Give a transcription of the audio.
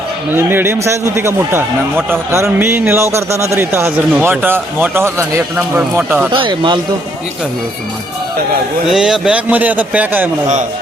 म्हणजे medium size होती का मोठा? नाही, मोठा होता. कारण मी निलाव करताना तर इथं हजर नव्हतो. मोठा मोठा होता ना, एक नंबर मोठा होता. कुठं आहे माल तो? एक होतो माल. म्हणजे या बॅग मध्ये आता पॅक आहे म्हणा.